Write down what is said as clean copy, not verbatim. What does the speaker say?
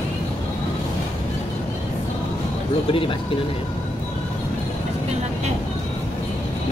물론 그릴이 맛있기는 해. 맛있긴 해.